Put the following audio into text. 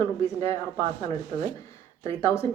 റുപ്പീസിന്റെ പാസ്സാണ് എടുത്തത്. 3000.